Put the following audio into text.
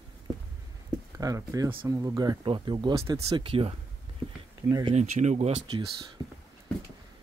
Cara, pensa num lugar top. Eu gosto é disso aqui, ó. Aqui na Argentina eu gosto disso.